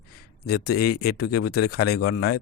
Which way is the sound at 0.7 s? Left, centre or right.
Left.